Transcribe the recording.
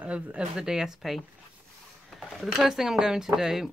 of the DSP. But the first thing I'm going to do